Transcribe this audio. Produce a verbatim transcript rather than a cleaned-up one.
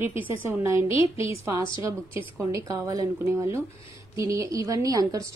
Three pieces ఉన్నాయండి. Please ఫాస్ట్గా book చేసుకోండి కావాలనుకునే వాళ్ళు. దీని ఇవన్నీ అంకర్.